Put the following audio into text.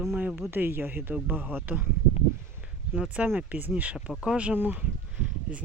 Думаю, буде і ягідок багато. Ну, це ми пізніше покажемо.